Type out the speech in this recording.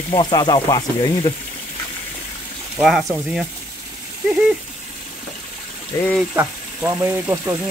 Vou mostrar as alfaces ali ainda. Olha a raçãozinha. Eita, como aí, gostosinho.